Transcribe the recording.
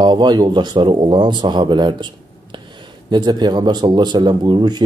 Dava yoldaşları olan sahabələrdir. Necə Peyğəmbər sallallahu əleyhi və səlləm buyurur ki,